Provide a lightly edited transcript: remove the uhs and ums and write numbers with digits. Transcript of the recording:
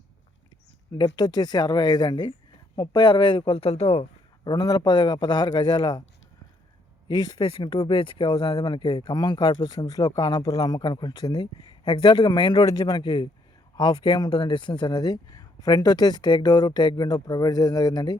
Depth వచ్చేసి 65 అండి. 30 65 కొలతలతో 216 గజాల east facing 2 BHK house అనేది మనకి ఖమ్మం కార్పొరేషన్స్లో ఖానాపూర్లో అమ్మకానికి వచ్చింది. ఎగ్జాక్ట్గా మెయిన్ రోడ్ నుంచి మనకి హాఫ్ కేఎం ఉంటుంది డిస్టెన్స్ అనేది. ఫ్రంట్ వచ్చేసి teak door, teak window provide చేయడం జరిగిందండి.